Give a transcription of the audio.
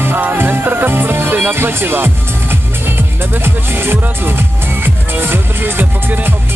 A nestrkat prsty na pletiva. Nebezpečí úrazu. Dodržujte pokyny.